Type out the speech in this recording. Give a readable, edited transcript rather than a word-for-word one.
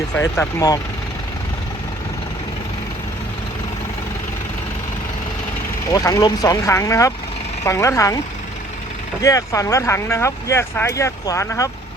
ไฟตัดหมอก โอ้ถังลมสองถังนะครับ ฝั่งละถัง แยกฝั่งละถังนะครับ แยกซ้ายแยกขวานะครับ